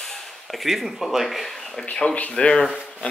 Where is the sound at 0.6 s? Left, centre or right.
Centre.